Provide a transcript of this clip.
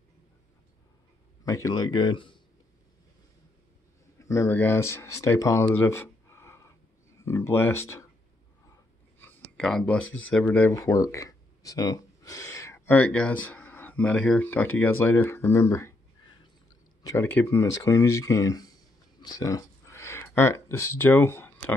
Make it look good. Remember, guys, stay positive. You're blessed. God blesses every day with work. So, all right, guys, I'm out of here. Talk to you guys later. Remember, try to keep them as clean as you can. So, all right, this is Joe. Talk.